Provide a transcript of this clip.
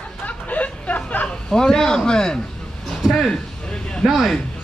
What happened? 10, 9.